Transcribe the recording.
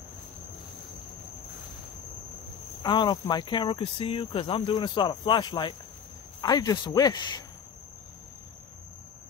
I don't know if my camera could see you because I'm doing this without a flashlight. I just wish.